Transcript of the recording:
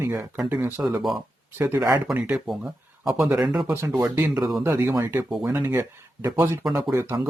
நீங்க கண்டினியூஸா அதுல சேர்த்து ஆட் பண்ணிக்கிட்டே போங்க. அப்போ அந்த 2.5% வட்டின்றது வந்து அதிகமாயிட்டே போகும். ஏன்னா நீங்க டெபாசிட் பண்ணக்கூடிய தங்க